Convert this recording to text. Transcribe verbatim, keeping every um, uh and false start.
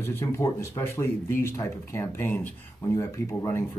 It's important, especially these type of campaigns, when you have people running for